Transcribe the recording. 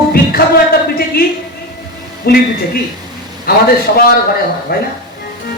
বিখ্যাত একটা পিঠে কি? পুলি পিঠে। কি আমাদের সবার ঘরে হয়, হয় না?